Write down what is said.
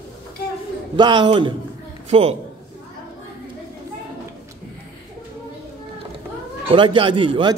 ضعها هنا فوق ورجع دي وهات.